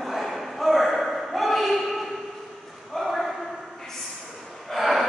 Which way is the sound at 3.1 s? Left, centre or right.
Centre.